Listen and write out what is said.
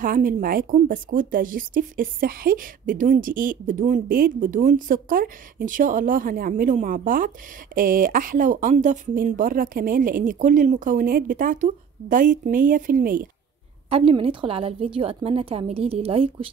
هعمل معاكم بسكوت digestive الصحي بدون دقيق بدون بيض بدون سكر. ان شاء الله هنعمله مع بعض أحلى وانضف من بره كمان، لأن كل المكونات بتاعته diet 100%. قبل ما ندخل على الفيديو أتمنى تعملي لي like.